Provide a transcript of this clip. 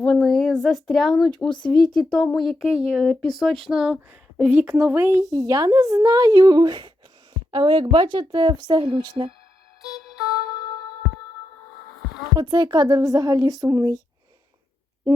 Вони застрягнуть у світі тому, який пісочно-вікновий, я не знаю. Але, як бачите, все глючне. Оцей кадр взагалі сумний.